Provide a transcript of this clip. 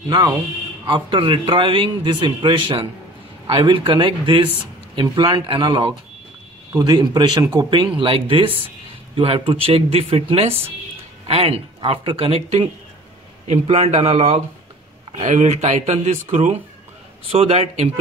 Now, after retrieving this impression, I will connect this implant analog to the impression coping like this. You have to check the fitness, and after connecting implant analog, I will tighten the screw so that